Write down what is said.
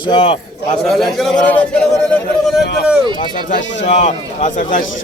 5400, 5400, 5400।